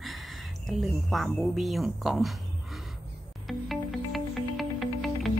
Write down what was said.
ตะลึงความบูบี้ของกล่อง